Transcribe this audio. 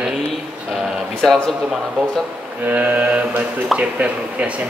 Bisa langsung ke mana Pak Ustadz? Ke Batu Ceper Ruqyah.